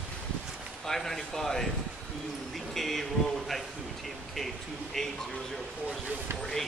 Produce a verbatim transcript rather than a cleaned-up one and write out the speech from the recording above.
Five ninety-five Kulike Road, Haiku, T M K two eight zero zero four zero four eight.